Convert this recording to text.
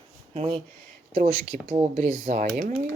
Ми трошки пообрізаємо.